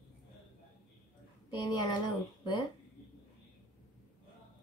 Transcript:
தேவையான அளவு உப்பு.